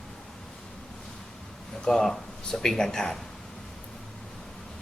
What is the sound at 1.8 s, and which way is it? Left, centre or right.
Speech, centre.